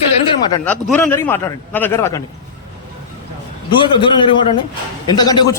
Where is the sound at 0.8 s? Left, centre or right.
Centre.